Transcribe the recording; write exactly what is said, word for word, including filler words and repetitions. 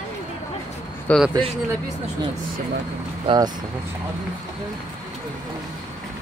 Что за Здесь же не написано, что Нет, собака. А, собака.